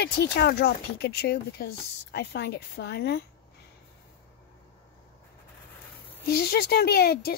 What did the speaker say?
Teach how to draw Pikachu because I find it fun. This is just going to be a